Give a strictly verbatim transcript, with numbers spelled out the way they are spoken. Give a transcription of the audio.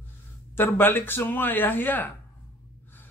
Terbalik semua, Yahya.